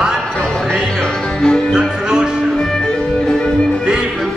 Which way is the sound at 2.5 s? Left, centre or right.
Centre.